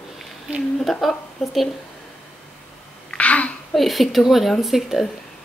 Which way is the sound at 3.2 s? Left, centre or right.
Left.